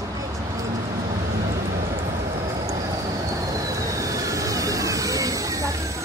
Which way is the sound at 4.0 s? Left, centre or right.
Right.